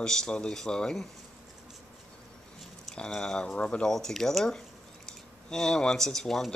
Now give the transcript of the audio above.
Slowly flowing. Kind of rub it all together. And once it's warmed